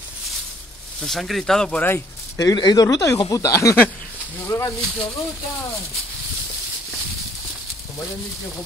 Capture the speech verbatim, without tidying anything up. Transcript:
Nos han gritado por ahí. ¿He ido ruta, hijo puta? Yo creo que han dicho ruta. Como hayan dicho hijo.